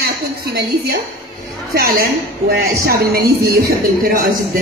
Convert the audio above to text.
كنت في ماليزيا فعلا، والشعب الماليزي يحب القراءة جدا.